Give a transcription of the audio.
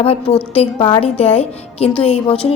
ভাই প্রত্যেকবারই দেয়, কিন্তু এই বছরই।